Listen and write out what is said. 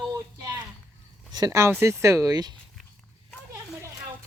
ลจ้า ฉันเอาเฉย ยังไม่ได้เอา